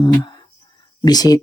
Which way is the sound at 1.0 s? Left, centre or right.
Centre.